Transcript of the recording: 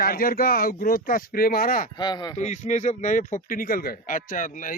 Charger का और growth का स्प्रे मारा, हाँ, तो इसमें से नए पोपटे निकल गए। अच्छा, नहीं।